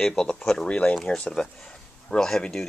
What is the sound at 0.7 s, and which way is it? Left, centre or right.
Speech, left.